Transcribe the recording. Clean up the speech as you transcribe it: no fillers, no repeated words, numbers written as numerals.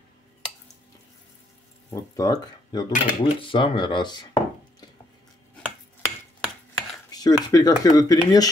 Вот так, я думаю, будет в самый раз. Все, теперь как следует перемешиваем.